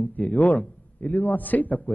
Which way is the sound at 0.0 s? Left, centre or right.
Left.